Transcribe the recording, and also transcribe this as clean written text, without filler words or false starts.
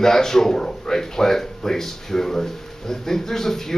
Natural world, right? Plant-based cannabinoids. And I think there's a few.